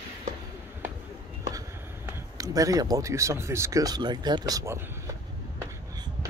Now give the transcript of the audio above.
Betty, I bought you some whiskers like that as well.